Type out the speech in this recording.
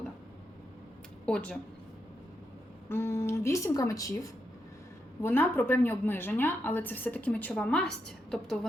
Отже, вісімка мечів, вона про певні обмеження, але це все-таки мечова масть, тобто.